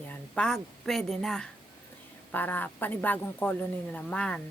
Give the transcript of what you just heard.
Yan, pag pwede na. Para panibagong colony na naman.